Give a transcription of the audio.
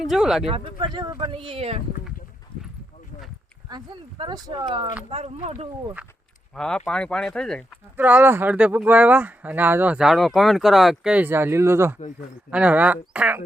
જેવું લાગે. આ પેપર જેવું, પણ એ આ છે ને તરસ તારું મોઢું. હા, પાણી પાણી થઈ જાય. મિત્રો, હાલો અડધે પૂગવા આવ્યા અને આ જો ઝાડવા, કોમેન્ટ કરો આ કઈ છે આ લીલું જો અને.